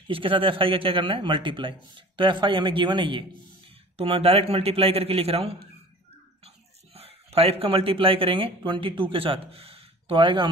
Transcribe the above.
इसके साथ FI का क्या करना है, मल्टीप्लाई। तो FI हमें गिवन है ये, तो मैं डायरेक्ट मल्टीप्लाई करके लिख रहा हूँ। 5 का मल्टीप्लाई करेंगे 22 के साथ तो आएगा।